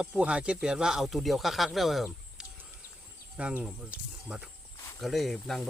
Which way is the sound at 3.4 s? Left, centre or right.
Right.